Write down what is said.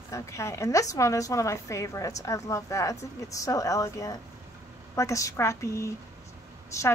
Okay, and this one is one of my favorites. I love that. I think it's so elegant. Like a scrappy, shabby.